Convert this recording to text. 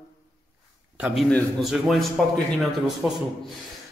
Kabiny, znaczy w moim przypadku, jak nie miałem tego skosu,